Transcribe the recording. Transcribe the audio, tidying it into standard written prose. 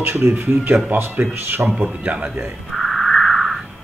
বছরের future prospect সম্পর্কে জানা যায়।